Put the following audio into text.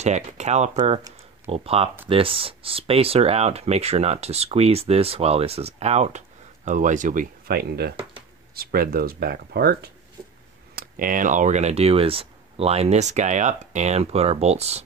Caliper. We'll pop this spacer out. Make sure not to squeeze this while this is out. Otherwise you'll be fighting to spread those back apart. And all we're going to do is line this guy up and put our bolts.